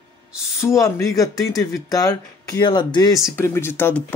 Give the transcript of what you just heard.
Sua amiga tenta evitar que ela dê esse premeditado.